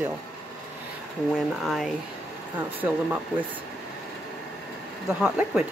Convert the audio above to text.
When I fill them up with the hot liquid.